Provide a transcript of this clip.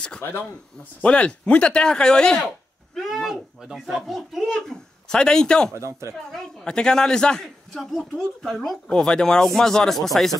Vai dar um... Nossa. Olha, muita terra caiu aí. Mano, vai dar um treco. Desabou tudo. Sai daí então. Vai dar um treco. Vai ter que analisar. Desabou tudo, tá louco? Ô, vai demorar algumas horas pra sair essa